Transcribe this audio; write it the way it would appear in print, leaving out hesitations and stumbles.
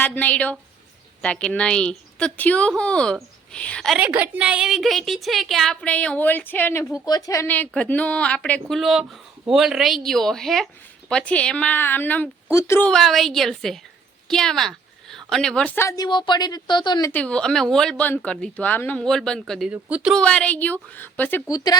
નડ્યો તા કે નહીં તો થયું હું? અરે, ઘટના એવી ઘટી છે કે આપણે અહીંયા હોલ છે અને ભૂકો છે અને ઘરનો આપણે ખુલ્લો હોલ રહી ગયો હે. પછી એમાં આમનામ કૂતરું વાવાઈ ગયેલ છે ક્યાં વા, અને વરસાદ એવો પડી રહેતો હતો ને તે અમે હોલ બંધ કરી દીધું. આમનામ હોલ બંધ કરી દીધું, કૂતરું વા રહી ગયું. પછી કૂતરા.